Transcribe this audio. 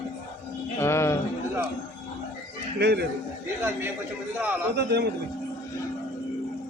లేదు లేదు. మేము కొంచెం ముందుకు రావాలా? వద్దు, ఏమొద్దు.